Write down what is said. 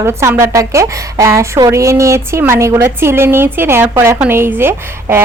চামড়াটাকে সরিয়ে নিয়েছি, মানে এগুলো চিলে নিয়েছি। নেওয়ার পর এখন এই যে